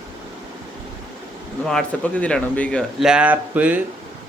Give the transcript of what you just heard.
വാട്സപ്പൊക്കെ ഇതിലാണ് ഉപയോഗിക്കുക. ലാപ്പ്.